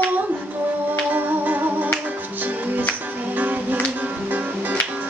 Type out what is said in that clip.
の口づけに。